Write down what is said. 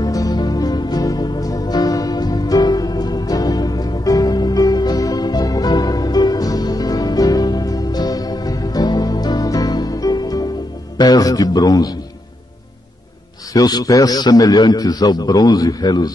Pés de bronze. Seus pés semelhantes ao bronze reluzente.